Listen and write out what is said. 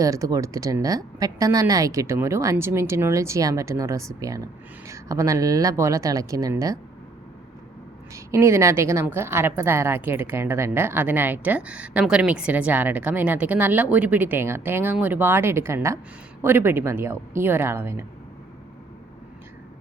ചേർത്ത് കൊടുത്തിട്ടുണ്ട്. പെട്ടെന്ന് തന്നെ ആയി കിട്ടും. ഒരു 5 മിനിറ്റിനുള്ളിൽ ചെയ്യാൻ പറ്റുന്ന റെസിപ്പിയാണ്. അപ്പോൾ നല്ല പോലെ തിളയ്ക്കുന്നുണ്ട്. ഇനി ഇതിനകത്തേക്ക് നമുക്ക് അരപ്പ് തയ്യാറാക്കി എടുക്കേണ്ടതുണ്ട്. അതിനായിട്ട് നമുക്കൊരു മിക്സിയുടെ ജാർ എടുക്കാം. ഇതിനകത്തേക്ക് നല്ല ഒരു പിടി തേങ്ങ അങ്ങ് ഒരുപാട് എടുക്കണ്ട, ഒരു പിടി മതിയാവും ഈ ഒരളവിന്.